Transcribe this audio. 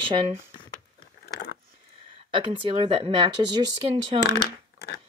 A concealer that matches your skin tone.